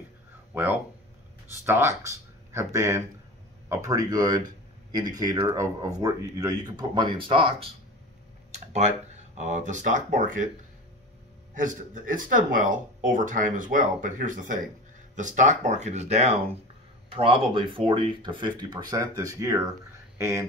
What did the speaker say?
Well, stocks have been a pretty good indicator of where, you know, you can put money in stocks, but the stock market it's done well over time as well. But here's the thing. The stock market is down probably 40 to 50% this year, and